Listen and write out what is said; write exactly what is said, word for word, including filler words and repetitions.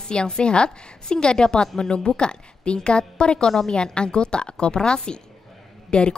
Yang sehat sehingga dapat menumbuhkan tingkat perekonomian anggota koperasi. Dari